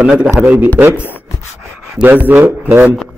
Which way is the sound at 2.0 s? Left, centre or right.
Right.